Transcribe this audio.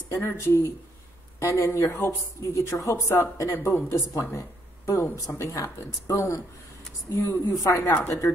Energy, and then your hopes, you get your hopes up, and then boom, disappointment. Boom, something happens. Boom, you find out that they're